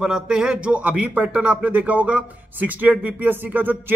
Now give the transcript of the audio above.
बनाते हैं। जो अभी पैटर्न आपने देखा होगा 68 बीपीएससी का जो।